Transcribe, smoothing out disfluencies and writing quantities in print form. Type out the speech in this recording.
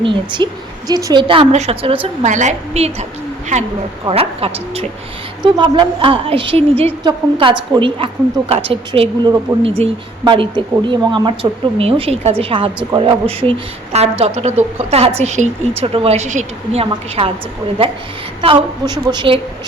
নিয়েছি, যে ট্রেটা আমরা সচরাচর মেলায় পেয়ে থাকি, হ্যান্ডওয়ার্ক করা কাঠের ট্রে। তো ভাবলাম সে নিজে যখন কাজ করি, এখন তো কাঠের ট্রেগুলোর ওপর নিজেই বাড়িতে করি এবং আমার ছোট্ট মেয়েও সেই কাজে সাহায্য করে। অবশ্যই তার যতটা দক্ষতা আছে এই ছোটো বয়সে সেইটুকুনি আমাকে সাহায্য করে দেয়। তাও বসে বসে।